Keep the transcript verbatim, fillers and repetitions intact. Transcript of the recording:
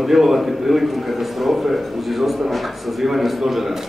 Djelovati prilikom katastrofe uz izostanak sazivanja stožera.